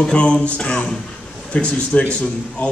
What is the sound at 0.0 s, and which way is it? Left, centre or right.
A man's voice, left.